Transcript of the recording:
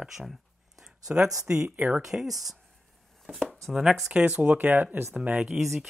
So that's the Air case. So the next case we'll look at is the MagEasy